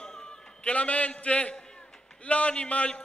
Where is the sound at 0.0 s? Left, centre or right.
Centre.